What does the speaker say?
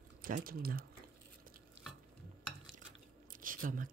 짜증나. 기가 막.